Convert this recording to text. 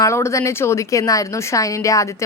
ആളോട് തന്നെ ചോദിക്കുന്നായിരുന്നു ഷൈനിന്റെ ആദ്യത്തെ.